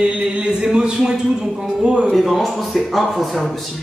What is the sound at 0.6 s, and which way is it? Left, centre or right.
Speech, right.